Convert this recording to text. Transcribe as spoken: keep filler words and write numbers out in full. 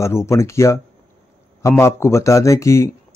रोपण किया। हम आपको बता दें कि।